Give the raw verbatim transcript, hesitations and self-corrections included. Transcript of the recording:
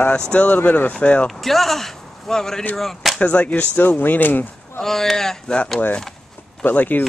Uh, still a little bit of a fail. Gah! Why? What did I do wrong? Because like you're still leaning. Oh yeah. That way, but like you.